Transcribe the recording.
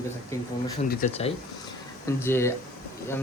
একটা ইনফরমেশন দিতে চাই যে।